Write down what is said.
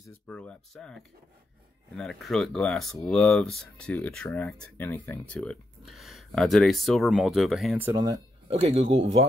This burlap sack and that acrylic glass loves to attract anything to it. I did a silver Moldova handset on that. Okay, Google,